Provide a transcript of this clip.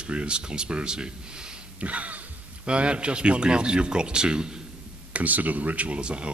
Shakespeare's conspiracy. May I add just one last... You've got to consider the ritual as a whole.